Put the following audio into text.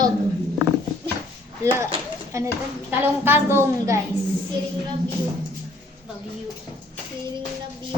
Ano ito? Talong kagong, guys. Siring labiyo. Babiyo. Siring labiyo.